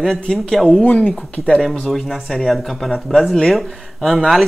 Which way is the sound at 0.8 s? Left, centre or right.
Left.